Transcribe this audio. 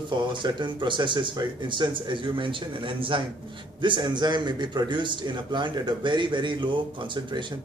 For certain processes. For instance, as you mentioned, an enzyme. This enzyme may be produced in a plant at a very, very low concentration.